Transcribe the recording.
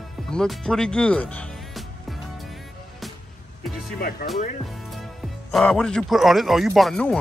Looks pretty good. Did you see my carburetor? What did you put on it? Oh, you bought a new one.